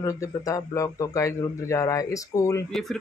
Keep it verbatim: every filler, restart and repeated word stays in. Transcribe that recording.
Rudra Pratap blog. तो guys Rudra जा रहा है स्कूल। ये फिर।